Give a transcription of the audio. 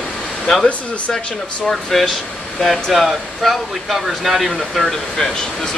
Now this is a section of swordfish that probably covers not even a third of the fish. This is